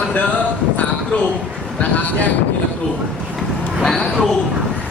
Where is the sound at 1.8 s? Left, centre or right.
Left.